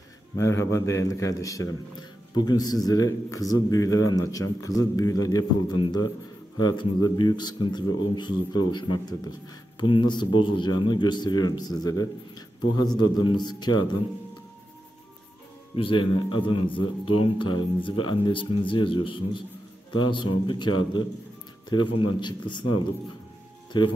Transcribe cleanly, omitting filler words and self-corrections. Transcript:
Merhaba değerli kardeşlerim. Bugün sizlere kızıl büyüleri anlatacağım. Kızıl büyüler yapıldığında hayatımızda büyük sıkıntı ve olumsuzluklar oluşmaktadır. Bunun nasıl bozulacağını gösteriyorum sizlere. Bu hazırladığımız kağıdın üzerine adınızı, doğum tarihinizi ve anne isminizi yazıyorsunuz. Daha sonra bu kağıdı telefondan çıktısını alıp telefon